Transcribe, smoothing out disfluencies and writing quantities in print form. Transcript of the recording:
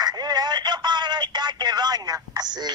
Y eso para el que vaina. Sí.